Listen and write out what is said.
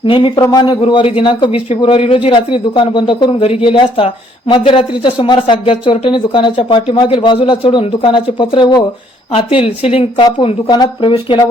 नेहमीप्रमाणे गुरुवारी दिनांक 20 फेब्रुवारी रोजी रात्री दुकान बंद करून घरी गेले असता मध्यरात्रीच्या सुमारास अज्ञात चोरट्यांनी दुकानाच्या पाठीमागील बाजूला चढून दुकानाचे पत्रे व आतील सिलिंग कापून दुकानात प्रवेश केला.